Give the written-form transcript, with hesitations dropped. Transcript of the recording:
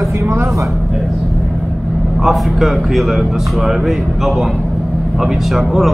Firmalar var. Evet. Afrika kıyılarında Süvari Bey, Gabon, Abidjan, oralarda.